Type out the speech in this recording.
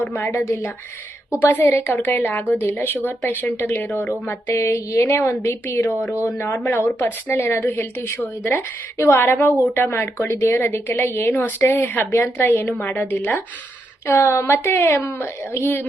ಅವ್ರು ಮಾಡೋದಿಲ್ಲ. ಉಪವಾಸ ಇರೋಕ್ಕೆ ಅವ್ರ ಕೈಯಲ್ಲಿ ಆಗೋದಿಲ್ಲ. ಶುಗರ್ ಪೇಷಂಟ್ಗಳಿರೋರು ಮತ್ತು ಏನೇ ಒಂದು BP ಇರೋರು, ನಾರ್ಮಲ್ ಅವ್ರ ಪರ್ಸ್ನಲ್ ಏನಾದರೂ ಹೆಲ್ತ್ ಇಶ್ಯೂ ಇದ್ದರೆ ನೀವು ಆರಾಮಾಗಿ ಊಟ ಮಾಡ್ಕೊಳ್ಳಿ. ದೇವ್ರು ಅದಕ್ಕೆಲ್ಲ ಏನು ಅಷ್ಟೇ ಅಭ್ಯಂತರ ಏನು ಮಾಡೋದಿಲ್ಲ. ಮತ್ತು ಈ.